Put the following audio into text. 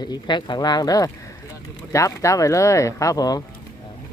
อีกแพ็คข้างล่างเด้อ จับไว้เลยครับผม